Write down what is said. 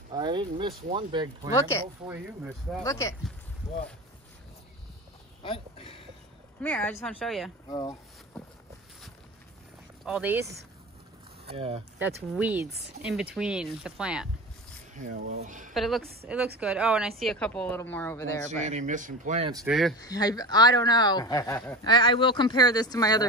I didn't miss one big plant. Look it. Hopefully you missed that one. Look it. What? Come here, I just want to show you. Oh. All these? Yeah. That's weeds in between the plant. Yeah, well. But it looks good. Oh, and I see a couple a little more over there. Don't see any missing plants, do you? I don't know. I will compare this to my other